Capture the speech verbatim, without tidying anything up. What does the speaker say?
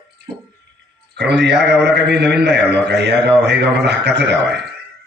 खरं म्हणजे या गावाला काय मी नवीन नाही आलो काय, या गाव हे गाव माझं हक्काचं गाव आहे.